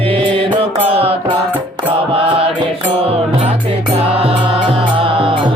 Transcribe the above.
কথা সবারে শোনাতে চাই।